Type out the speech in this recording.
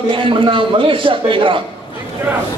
BN menang, Malaysia bankrupt.